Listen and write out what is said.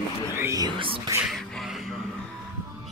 What are you?